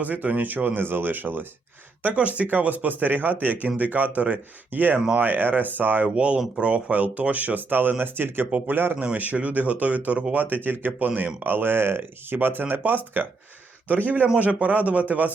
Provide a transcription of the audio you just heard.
Депозиту нічого не залишилось. Також цікаво спостерігати, як індикатори EMA, RSI, Volume Profile тощо стали настільки популярними, що люди готові торгувати тільки по ним. Але хіба це не пастка? Торгівля може порадувати вас.